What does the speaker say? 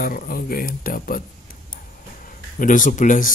Oke, dapat Windows 11.